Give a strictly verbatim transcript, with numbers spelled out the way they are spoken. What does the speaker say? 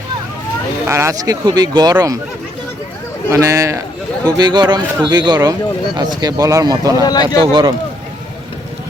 আর আজকে খুবই গরম, মানে খুবই গরম, খুবই গরম আজকে, বলার মতো না, এত গরম।